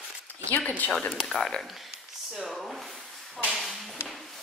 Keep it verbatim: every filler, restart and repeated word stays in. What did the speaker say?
You can show them the garden. So, follow me.